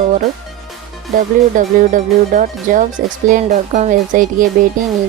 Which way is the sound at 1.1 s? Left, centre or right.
Centre.